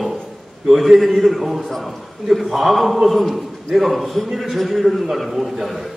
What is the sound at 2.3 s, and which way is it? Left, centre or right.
A man's voice, centre.